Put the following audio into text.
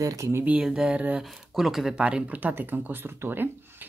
Creamy Builder, quello che vi pare, l'importante è che è un costruttore.